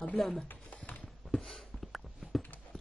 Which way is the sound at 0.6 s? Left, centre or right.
Left.